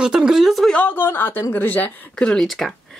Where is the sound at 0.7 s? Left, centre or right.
Centre.